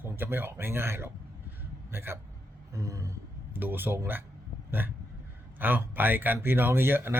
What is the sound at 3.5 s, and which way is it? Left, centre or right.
Speech, right.